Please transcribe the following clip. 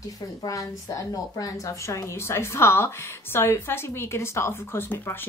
Different brands that are not brands I've shown you so far. So firstly, we're going to start off with Cosmic Brushes.